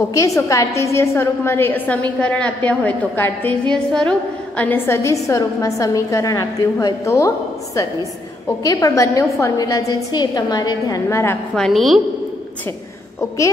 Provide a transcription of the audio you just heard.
Okay, સો Cartesian સ્વરૂપમાં સમીકરણ આપ્યા હોય તો કાર્ટેશિયન સ્વરૂપ અને સદિશ સ્વરૂપમાં સમીકરણ આપ્યું હોય તો સદિશ. ઓકે, પણ બંને ફોર્મ્યુલા જે છે એ તમારે ધ્યાનમાં રાખવાની છે. ઓકે.